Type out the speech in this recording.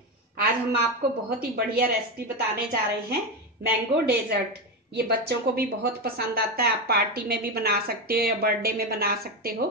आज हम आपको बहुत ही बढ़िया रेसिपी बताने जा रहे हैं, मैंगो डेजर्ट। ये बच्चों को भी बहुत पसंद आता है, आप पार्टी में भी बना सकते हो या बर्थडे में बना सकते हो।